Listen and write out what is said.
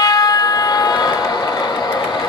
(no speech)